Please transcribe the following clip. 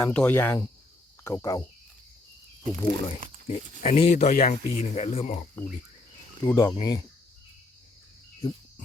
ามตัวยาง เก่าๆ ผุๆหน่อยนี่อันนี้ตัวยางปีหนึ่งอะเริ่มออกดูดิ ดูดอกนี้